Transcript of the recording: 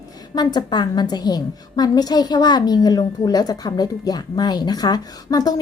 มันจะปังมันจะเห่ง มันไม่ใช่แค่ว่ามีเงินลงทุนแล้วจะทำได้ทุกอย่างไม่นะคะ มันต้อง